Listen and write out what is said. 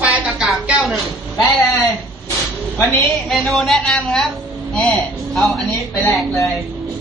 แฟกากาแก้วหนึ่ง ได้เลย วันนี้เมนูแนะนำครับนี่เอาอันนี้ไปแลกเลย